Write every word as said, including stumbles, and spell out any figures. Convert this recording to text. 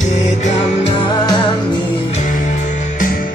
Mwami.